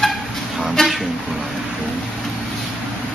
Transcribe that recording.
他劝过来服。